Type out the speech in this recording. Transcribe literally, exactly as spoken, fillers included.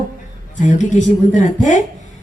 자, 여기 계신 분들한테.